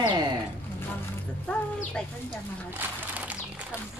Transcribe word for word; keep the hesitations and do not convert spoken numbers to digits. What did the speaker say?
Tại con nhà mà.